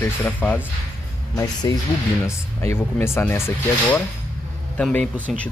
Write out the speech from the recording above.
Terceira fase, mais 6 bobinas. Aí eu vou começar nessa aqui agora, também pro sentido.